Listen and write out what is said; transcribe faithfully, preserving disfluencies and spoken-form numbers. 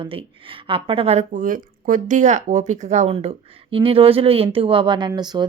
అప్పటి వరకు కొద్దిగా ఓపికగా ఉండు. ఇన్ని రోజులు ఎందుకు బాబా నన్ను శోధి.